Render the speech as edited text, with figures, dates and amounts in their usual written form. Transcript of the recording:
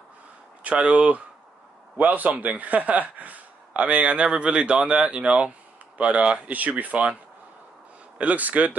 Try to weld something. I mean, I never really done that, you know, but it should be fun. It looks good.